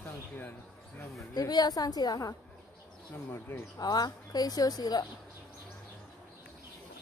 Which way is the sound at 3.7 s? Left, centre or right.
Left.